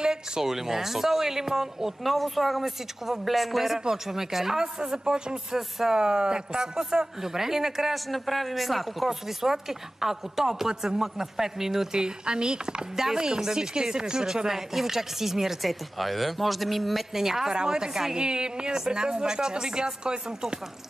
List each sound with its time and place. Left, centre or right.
0.0 s speech: centre
11.9 s speech: right